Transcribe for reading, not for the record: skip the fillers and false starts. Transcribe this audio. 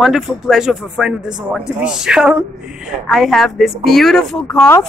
Wonderful pleasure for a friend who doesn't want to be shown. I have this beautiful cough.